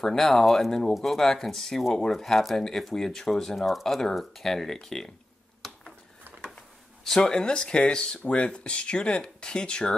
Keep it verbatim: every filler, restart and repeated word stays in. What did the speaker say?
For now, and then we'll go back and see what would have happened if we had chosen our other candidate key. So in this case, with student teacher,